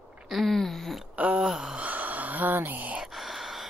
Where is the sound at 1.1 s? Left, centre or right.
Centre.